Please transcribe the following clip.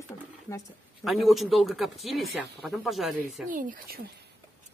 Настя. Они очень долго коптились, а потом пожарились. Не, не хочу.